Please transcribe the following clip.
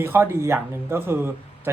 มีข้อดีอย่างหนึ่งก็คือจะ